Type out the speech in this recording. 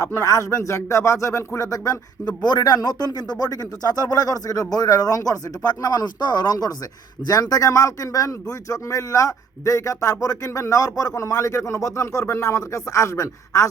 আপনারা আসবেন, জ্যাক দিয়ে বাজাবেন, খুলে দেখবেন, কিন্তু বডিটা নতুন, কিন্তু বডি কিন্তু চাচার বলে করছে, কিন্তু বডিটা রং করছে, একটু পাকনা মানুষ তো রং করছে। যেন থেকে মাল কিনবেন দুই চোখ মেল্লা দেখা তারপরে কিনবেন, নেওয়ার পরে কোনো মালিকের কোনো বদনাম করবেন না। আমাদের কাছে আসবেন।